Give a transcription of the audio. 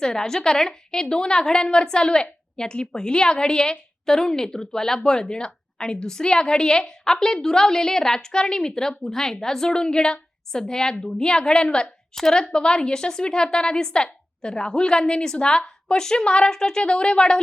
राजकारण हे दोन आघाड्यांवर चालू आहे. यातली पहिली आघाडी आहे तरुण नेतृत्वाला बळ देणं आणि दुसरी आघाडी आहे आपले दुरावलेले राजकारणी मित्र पुन्हा एकदा जोडून घेणं. सध्या या दोन्ही आघाड्यांवर शरद पवार यशस्वी ठरताना दिसतात, तर राहुल गांधींनी सुद्धा पश्चिम महाराष्ट्राचे दौरे वाढवले.